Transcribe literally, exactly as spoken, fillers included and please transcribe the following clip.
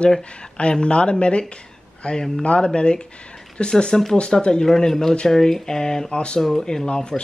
I am not a medic. I am not a medic. Just the simple stuff that you learn in the military and also in law enforcement.